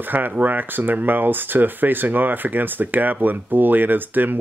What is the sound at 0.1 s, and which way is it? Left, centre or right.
Speech, right.